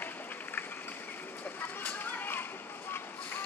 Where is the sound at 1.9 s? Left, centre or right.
Left.